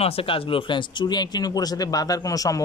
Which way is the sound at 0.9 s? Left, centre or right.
Left.